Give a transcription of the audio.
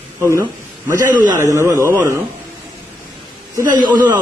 ဟုတ်ပြီနော်။ မကြိုက်လို့ရတယ် ကျွန်တော်တို့သဘောပေါက်တယ်နော်။ စစ်တပ်ကြီးအုပ်ချုပ်တာ။